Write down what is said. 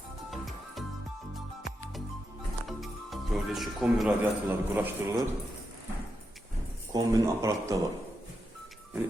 Gördüyünüz ki, kombi radiatorları quraşdırılıb. Kombinin aparatı da var. Yəni